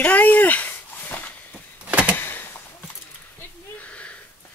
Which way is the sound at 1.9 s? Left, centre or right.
Right.